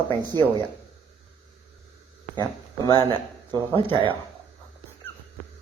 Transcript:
แป๋งเขี้ยวอย่างเงี้ย ประมาณน่ะ สูเข้าใจ๋เหรอ